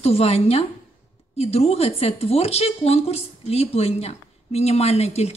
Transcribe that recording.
І друге – це творчий конкурс ліплення. Мінімальна кількість.